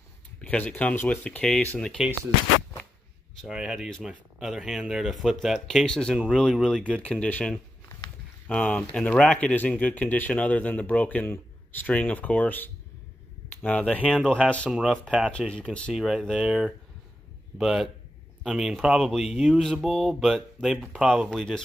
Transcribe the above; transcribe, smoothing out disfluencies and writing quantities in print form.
because it comes with the case, and the case is, sorry, I had to use my other hand there to flip that. Case is in really, really good condition. And the racket is in good condition other than the broken string, of course. The handle has some rough patches you can see right there, but I mean, probably usable, but they probably just